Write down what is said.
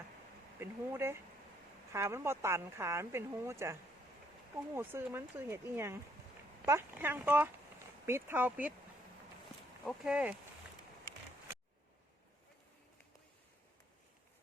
เป็นฮูเด้ ขามันบ่ตัน ขามันเป็นฮูจ้ะ บ่ฮู้ซื่อมันซื่อเห็ดอีหยัง ปะ ย่างต่อ ปิดเท้าปิด โอเค